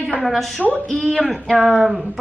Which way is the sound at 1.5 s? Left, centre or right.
Right.